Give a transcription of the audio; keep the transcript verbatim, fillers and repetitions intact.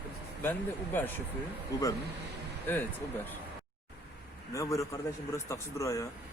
Ben de Uber şoförü. Uber mi? Evet, Uber. Ne Uber'i kardeşim, burası taksi durağı ya.